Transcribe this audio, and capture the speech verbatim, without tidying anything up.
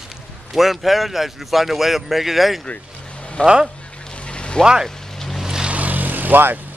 We're in paradise, you find a way to make it angry. Huh? Why? Why?